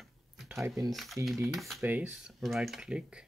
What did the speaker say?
Type in cd space, right click.